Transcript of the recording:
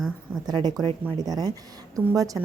ಆ ಥರ ಡೆಕೋರೇಟ್ ಮಾಡಿದ್ದಾರೆ. ತುಂಬ ಚೆನ್ನಾಗಿ.